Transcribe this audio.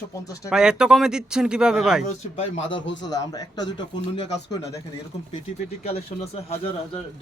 50 টাকা। ভাই, এত কমে দিচ্ছেন কিভাবে ভাই? আমরা হচ্ছে ভাই মাদার হোলসেলার, আমরা একটা দুইটা পণ্য নিয়ে কাজ করি না। দেখেন এরকম পেটি পেটি কালেকশন আছে, হাজার হাজার।